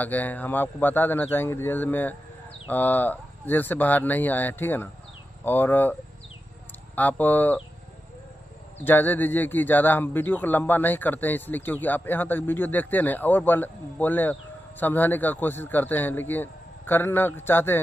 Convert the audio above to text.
गए हैं। हम आपको बता देना चाहेंगे जेल से बाहर नहीं आए हैं, ठीक है ना। और आप इजाज़त दीजिए कि ज़्यादा हम वीडियो को लंबा नहीं करते हैं, इसलिए क्योंकि आप यहाँ तक वीडियो देखते नहीं और बोलने समझाने का कोशिश करते हैं, लेकिन करना चाहते हैं।